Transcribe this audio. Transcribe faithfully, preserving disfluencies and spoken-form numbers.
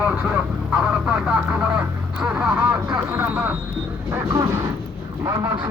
ছিল। আবার পাল্টা আক্রমণে সুফাহাদ, জার্সি নাম্বার একুশ, ময়মনসিংহ।